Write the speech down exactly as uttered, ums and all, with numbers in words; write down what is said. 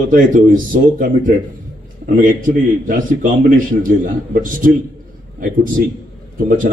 ಗೊತ್ತಾಯಿತು, he's so committed. ನಮಗೆ actually ಜಾಸ್ತಿ ಕಾಂಬಿನೇಷನ್ ಇರಲಿಲ್ಲ, but still I could see ತುಂಬ ಚೆನ್ನಾಗಿ.